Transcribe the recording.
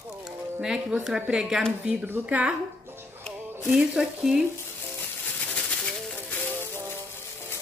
né, que você vai pregar no vidro do carro. E isso aqui.